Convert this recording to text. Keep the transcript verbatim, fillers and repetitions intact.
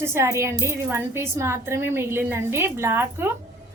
శారీ అండి. ఇది one piece మాత్రమే మిగిలిందండి. బ్లాక్.